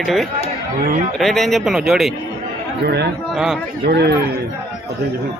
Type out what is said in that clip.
Rate ఏం చెప్తున్నావు జోడి? జోడి? జోడి 18.